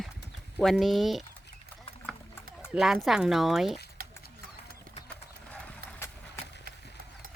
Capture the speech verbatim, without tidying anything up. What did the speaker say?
วันนี้ ร้านสั่งน้อย